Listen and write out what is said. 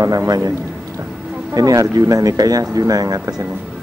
Namanya. Ini Arjuna nih, kayaknya Arjuna yang atas ini.